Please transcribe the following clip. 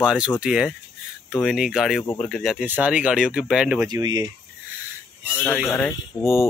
बारिश होती है तो इन्हीं गाड़ियों के ऊपर गिर जाती है। सारी गाड़ियों की बैंड बजी हुई है। सारी घर है वो।